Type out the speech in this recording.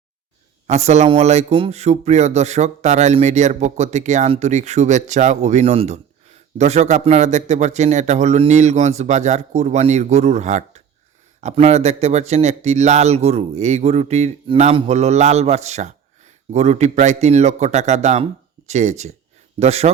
আসসালামু আলাইকুম সুপ্রিয় দর্শক, তারাইল মিডিয়ার পক্ষ থেকে আন্তরিক শুভেচ্ছা অভিনন্দন। দর্শক, আপনারা দেখতে পাচ্ছেন এটা হলো নীলগঞ্জ বাজার কুরবানির গরুর হাট। আপনারা দেখতে পাচ্ছেন একটি লাল গরু, এই গরুটির নাম হলো লাল বাদশা। গরুটি প্রায় 3 লক্ষ টাকা দাম চেয়েছে। দর্শক।